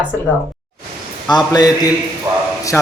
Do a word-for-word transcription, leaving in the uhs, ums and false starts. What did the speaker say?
लासलगाव. आपल्या येथील.